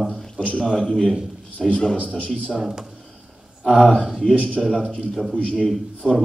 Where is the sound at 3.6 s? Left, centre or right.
Right.